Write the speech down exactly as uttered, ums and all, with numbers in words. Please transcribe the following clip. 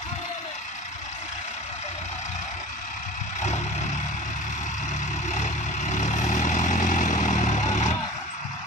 (no speech)